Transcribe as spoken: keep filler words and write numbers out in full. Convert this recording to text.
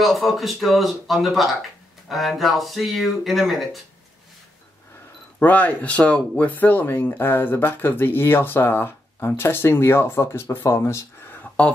Autofocus does on the back, and I'll see you in a minute. Right, so we're filming uh, the back of the E O S R. I'm testing the autofocus performance of